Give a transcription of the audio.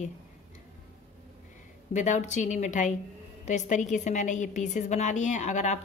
Without चीनी मिठाई। तो इस तरीके से मैंने ये पीसेस बना लिए हैं। अगर आप